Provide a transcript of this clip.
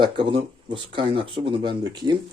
Dakika, bu kaynak su, bunu ben dökeyim.